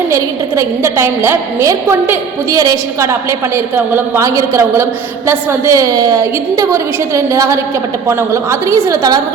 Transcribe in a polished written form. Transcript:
நெருங்கிட்டு இருக்கிற இந்த டைமில் மேற்கொண்டு புதிய ration card apply பண்ணியிருக்கிறவங்களும் வாங்கியிருக்கிறவங்களும் plus வந்து இந்த ஒரு விஷயத்தில் நிராகரிக்கப்பட்டு போனவங்களும் அதுலேயும் சில தளர்வுகள்.